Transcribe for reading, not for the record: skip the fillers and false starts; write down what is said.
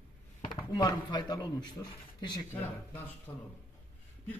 Umarım faydalı olmuştur. Teşekkür ederim. Selam, ben Sultanoğlu. Bir